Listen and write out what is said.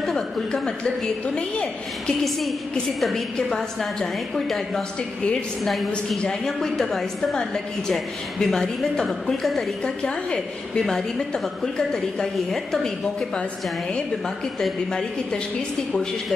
तवक्कुल का मतलब ये तो नहीं है कि किसी किसी तबीब के पास ना जाएं, कोई डायग्नोस्टिक एड्स ना यूज़ की जाए या कोई दवा इस्तेमाल ना की जाए। बीमारी में तवक्कुल का तरीका क्या है? बीमारी में तवक्कुल का तरीका ये है, तबीबों के पास जाएं, बीमारी की तशख़ीस की कोशिश करें।